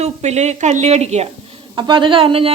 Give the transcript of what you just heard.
ഉപ്പിൽ കല്ല് കടിക്കുക. അപ്പോൾ അത് കാരണം ഞാൻ